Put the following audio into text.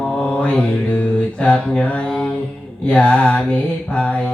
อยหรือสัตว์ใหญ่ อย่ามีภัย